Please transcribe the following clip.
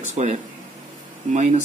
Square minus.